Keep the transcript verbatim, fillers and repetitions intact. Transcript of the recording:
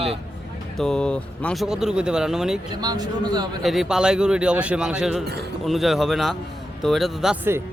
তো মাংস কতটুকু হতে পারে আনুমানিক? এটি পালাই গরু, এটি অবশ্যই মাংসের অনুযায়ী হবে না। তো এটা তো যাচ্ছে।